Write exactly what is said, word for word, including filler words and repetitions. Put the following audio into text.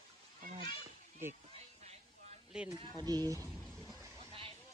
เพราะว่าเด็ก เล่นพอดี